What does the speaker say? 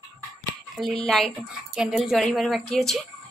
ଖାଲି light candle ଜଳେଇବାର ବାକି ଅଛି।